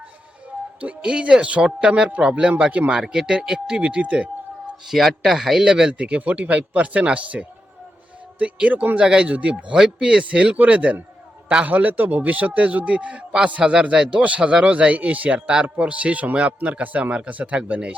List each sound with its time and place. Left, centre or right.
0.8 s speech: right
4.9 s a man's voice: centre
5.9 s speech: right
9.0 s speech: centre
9.7 s speech: centre
16.5 s speech: right
16.7 s speech: right